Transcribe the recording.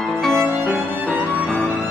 (no speech)